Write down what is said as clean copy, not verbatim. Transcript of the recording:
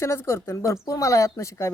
करतो आणि भरपूर मला यातनं शिकाय.